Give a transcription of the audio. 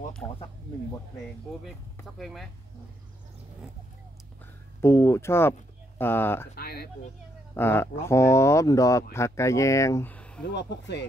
ว่าขอสักหนึ่งบทเพลง ปูมีสักเพลงไหม ปู่ชอบ สไตล์ไหนปู หอมดอกผักกะแยง หรือว่าพวกเสก